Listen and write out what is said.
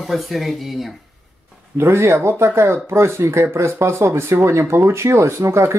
Посередине. Друзья, вот такая вот простенькая приспособа сегодня получилась. Ну, как